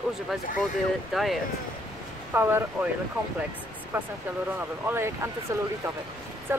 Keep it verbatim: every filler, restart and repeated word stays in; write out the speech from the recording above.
Używać Body Diet Power Oil Complex z kwasem hialuronowym, olejek antycelulitowy.